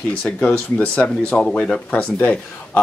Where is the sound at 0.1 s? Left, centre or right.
Centre.